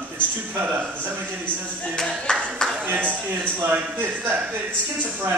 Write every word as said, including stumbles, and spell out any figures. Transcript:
It's too cut up. Does that make any sense to you? It's, it's like this, that, it's schizophrenic.